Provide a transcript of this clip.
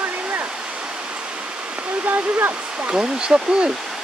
Look. There's a rocks there. God, it's not good.